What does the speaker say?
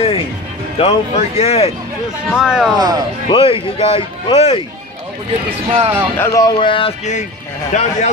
Don't forget. Just smile. Please, you guys, please. Don't forget to smile. That's all we're asking.